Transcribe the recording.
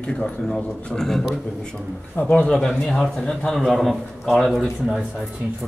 Եկեք արդեն Ազատության հրապարակ, պետք է շարունակենք։ Պարոն Զուրաբյան, մի հարց էլ, ընդհանուր առմամբ կարևորությունը այս այցի ինչ որ։